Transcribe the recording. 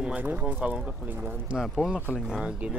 Magnitofon, kolonka qilingan. Ha, полный qilingan.